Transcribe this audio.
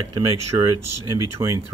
To make sure it's in between.